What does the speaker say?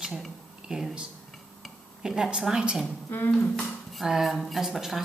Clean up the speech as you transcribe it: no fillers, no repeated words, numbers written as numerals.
to use. It lets light in, as much light.